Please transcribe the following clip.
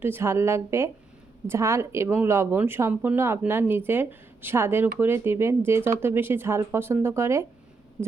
ঝাল লাগবে। ঝাল এবং লবণ সম্পূর্ণ আপনার নিজের স্বাদের উপরে দিবেন। যে যত বেশি ঝাল পছন্দ করে।